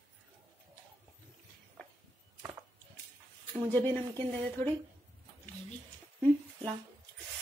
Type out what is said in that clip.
मुझे भी नमकीन दे दे थोड़ी। ला।